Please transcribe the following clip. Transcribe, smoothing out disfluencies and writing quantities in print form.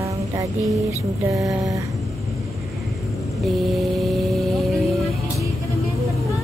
Tadi sudah di.